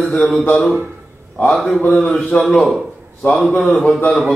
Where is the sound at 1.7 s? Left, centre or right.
Centre.